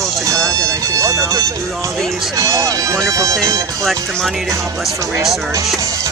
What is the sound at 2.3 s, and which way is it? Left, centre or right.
Speech, right.